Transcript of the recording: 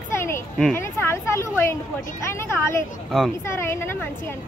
అయినాయి. ఆయన చాలా సార్లు పోయిండు పోటీకి, ఆయన కాలేదు. ఈసారి అయినా మంచిగా.